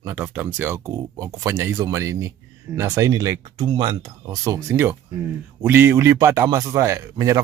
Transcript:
Natafuta msee wa kufanya hizo manini, na sahii ni like 2 month or so, si ndio? Ulipata ama sasa mwenye?